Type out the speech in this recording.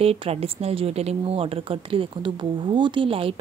Traditional jewellery ମୁଁ order କରିଥିଲି। ଦେଖନ୍ତୁ, ବହୁତ ହିଁ ଲାଇଟ୍।